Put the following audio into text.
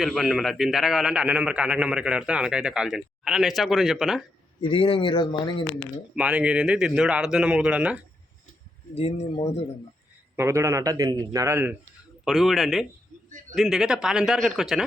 తెలిపండి. మళ్ళీ దీని ధర కావాలంటే అన్న number, contact number ఇక్కడ పెడతాను, అన్నకైతే కాల్ చేయండి. అన్న, నెక్స్ట్ షాప్ గురించి చెప్పనా? ఇది నేను ఈరోజు మార్నింగ్ నేను. మార్నింగ్ ఏంది? దీని దూడ ఆడుతున్న మగదూడన్న? దీన్ని మోదుడన్న. మగదూడ అన్నట. దీని నరాలు పొడుగు కూడా అండి. దీని దగ్గర పాలు ఎంత వరకు కట్టుకోవచ్చనా?